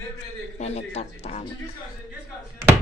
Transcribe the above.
Böyle dağınık.